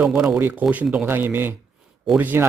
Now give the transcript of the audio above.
좋은 거는 우리 고신동상님이 오리지널.